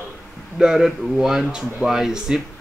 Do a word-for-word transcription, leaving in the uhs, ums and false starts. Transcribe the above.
Direct want to buy ship.